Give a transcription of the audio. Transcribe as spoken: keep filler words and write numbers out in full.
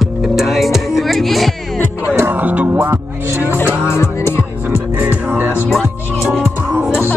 And I ain't acting you player, cause do I? She fly like planes in the air. That's right, she full grown.